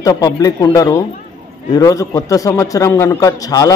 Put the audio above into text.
Public ఉండరు. ఈరోజు కొత్త సంవత్సరం కనుక చాలా.